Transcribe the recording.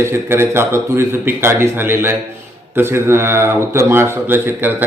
शेतकऱ्याचं आता तुरीचं पीक काढणीस आलेलं आहे. तसेच उत्तर महाराष्ट्रातल्या शेतकऱ्याचा.